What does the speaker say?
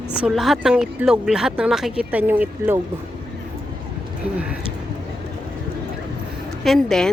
So lahat ng itlog, lahat ng nakikita nyong itlog. And then,